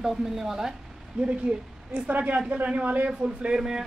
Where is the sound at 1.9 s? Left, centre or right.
Right.